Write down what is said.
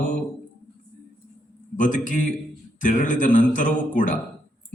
ಬದುಕಿ ತೆರಳಿದ ನಂತರವೂ ಕೂಡ.